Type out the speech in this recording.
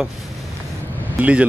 Delhi.